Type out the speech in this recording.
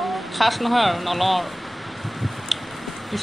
খাচ নহয় আৰু নলওঁ আৰু।